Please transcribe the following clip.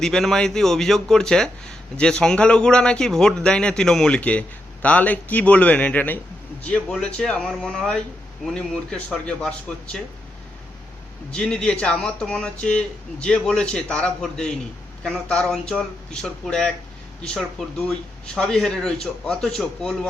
দীপেন মাইতি অভিযোগ করছে যে সংখ্যালঘুরা নাকি ভোট দেয় না তৃণমূলকে, তাহলে কি বলবেন এটা নেই? যে বলেছে আমার মনে হয় উনি মূর্খের স্বর্গে বাস করছে। যিনি দিয়েছে, আমার তো মনে হচ্ছে যে বলেছে তারা ভোট দেয়নি। কেন তার অঞ্চল কিশোরপুর 1, কিশোরপুর 2 সবই হেরে রয়েছে, অথচ পোল।